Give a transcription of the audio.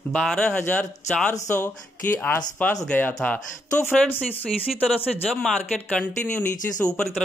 12,400 के आसपास गया था। तो फ्रेंड्स इसी तरह से जब मार्केट कंटिन्यू नीचे से ऊपर की तरफ।